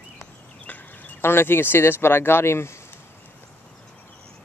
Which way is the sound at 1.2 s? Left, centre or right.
Left.